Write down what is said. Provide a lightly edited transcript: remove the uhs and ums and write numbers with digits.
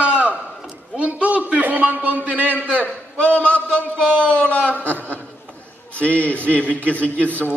Un tutti fumu 'ncontinenti comu a Don Cola! Sì, sì, pirchì si jissivu